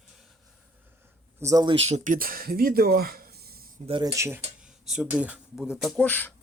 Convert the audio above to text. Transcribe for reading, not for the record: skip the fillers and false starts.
Залишу під відео. До речі, сюди буде також.